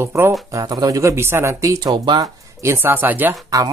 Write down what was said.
Pro, nah, teman-teman juga bisa nanti coba install saja.